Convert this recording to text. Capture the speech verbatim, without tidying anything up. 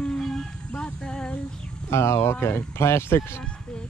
Bottle, Oh, okay. Plastics. Plastic.